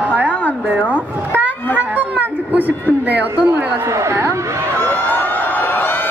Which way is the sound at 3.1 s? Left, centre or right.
Right.